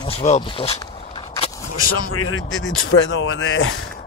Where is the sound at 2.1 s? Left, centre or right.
Left.